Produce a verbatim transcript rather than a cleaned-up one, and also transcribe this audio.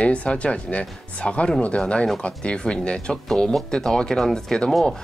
燃油サーチャージね、下がるのではないのかっていうふうにね、ちょっと思ってたわけなんですけども。